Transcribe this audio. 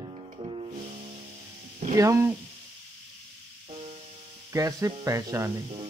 कि हम कैसे पहचानें।